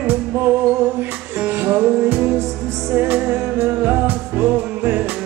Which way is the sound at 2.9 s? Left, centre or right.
Right.